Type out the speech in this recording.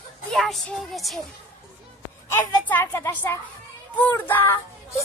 Diğer şeye geçelim. Evet arkadaşlar, burada.